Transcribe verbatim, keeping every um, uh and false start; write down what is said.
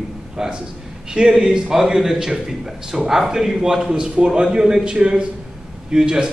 classes. Here is audio lecture feedback. So after you watch those four audio lectures, you just